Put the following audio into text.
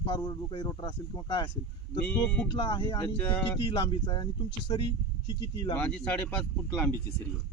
Forward जो काही rotor असेल किंवा काय असेल तर तो कुठला आहे आणि ते किती लांबीचा आहे आणि तुमची सरी ही किती लांबीची आहे? माझी 5.5 फूट लांबीची सरी आहे.